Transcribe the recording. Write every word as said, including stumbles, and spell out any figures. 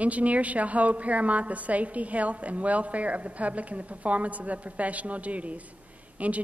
Engineers shall hold paramount the safety, health, and welfare of the public in the performance of their professional duties. Engineers